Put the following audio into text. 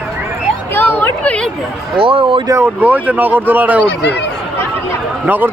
কেউ উঠবে। ওইটা উঠবে, ওই যে নগরদোলাটায় উঠবে। নগর।